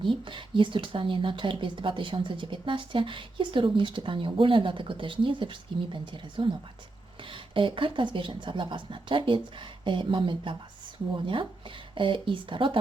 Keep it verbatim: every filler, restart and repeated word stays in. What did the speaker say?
Jest to czytanie na czerwiec dwa tysiące dziewiętnasty. Jest to również czytanie ogólne, dlatego też nie ze wszystkimi będzie rezonować. Karta zwierzęca dla Was na czerwiec. Mamy dla Was słonia i z tarota.